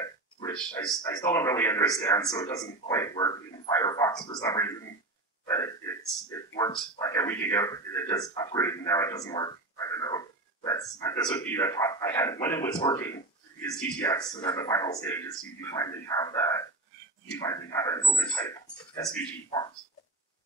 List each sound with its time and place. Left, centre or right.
0.0 s a man's voice: centre
6.5 s speech: centre